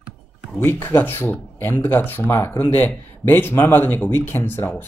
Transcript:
Week가 주, end가 주말. 그런데 매 주말마다니까 weekends라고.